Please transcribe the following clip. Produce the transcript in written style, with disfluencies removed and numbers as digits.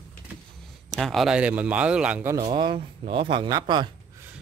Ở đây thì mình mở lần có nửa phần nắp thôi.